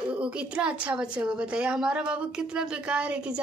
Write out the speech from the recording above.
वो इतना अच्छा बच्चा हुआ, बताइए हमारा बाबू कितना बेकार है कि।